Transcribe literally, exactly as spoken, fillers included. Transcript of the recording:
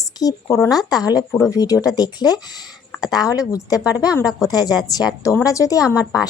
Skip করো না, তাহলে পুরো ভিডিওটা দেখলে তাহলে বুঝতে পারবে আমরা কোথায় যাচ্ছি। আর তোমরা যদি আমার পাশে।